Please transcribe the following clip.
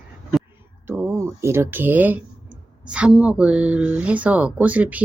또 이렇게 삽목을 해서 꽃을